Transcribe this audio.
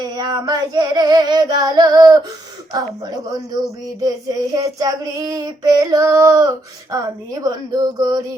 আমায় ছেড়ে গেল। আমার বন্ধু বিদেশে চাকরি পেল, আমি বন্ধু গরিব।